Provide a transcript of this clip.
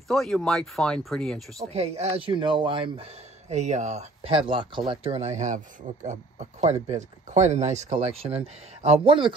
Thought you might find pretty interesting. Okay, as you know, I'm a padlock collector, and I have quite a nice collection. And one of the